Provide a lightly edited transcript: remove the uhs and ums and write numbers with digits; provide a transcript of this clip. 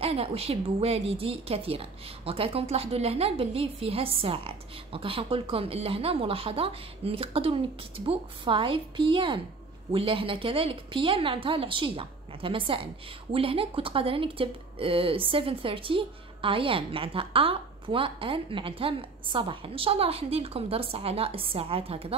أنا أحب والدي كثيرا. Donc راكم تلاحظوا لهنا باللي فيها الساعات. Donc راح نقول لكم لهنا ملاحظة، نقدروا نكتبوا 5 PM، ولا هنا كذلك PM معناتها العشية، معناتها مساء. ولا هنا كنت قادرة نكتب 7:30 AM، معناتها A point M معناتها صباحا. ان شاء الله راح ندير لكم درس على الساعات هكذا.